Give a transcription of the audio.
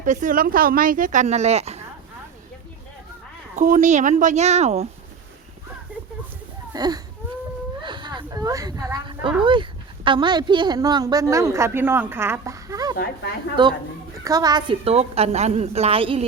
ไปซื้อรองเท้าใหม่คือกันนั่นแหละ คู่นี้มันบ่ยาว อุ้ยเอามาให้พี่ให้น้องเบิ่งน้ำค่ะ พี่น้องค่ะป้าด ไปไป ตกเขาว่าสิตกอันหลายอีหลี